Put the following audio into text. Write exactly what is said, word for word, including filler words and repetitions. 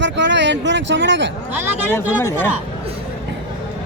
ಎಂಟ್ನೂರಕ್ಕೆ ಸಮಾನಾಗ. ಸುಮ್ಮನೆ.